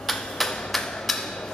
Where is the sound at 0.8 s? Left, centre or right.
Centre.